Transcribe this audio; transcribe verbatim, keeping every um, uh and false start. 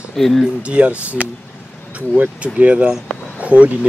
In, in D R C to work together, coordinate.